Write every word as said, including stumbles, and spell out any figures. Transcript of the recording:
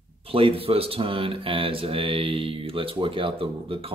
Play the first turn as a, let's work out the, the